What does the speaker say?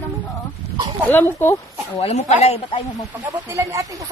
Alam ko. Oh, alam mo pala eh, ba't ayaw mo magpag-abot nila ni ate?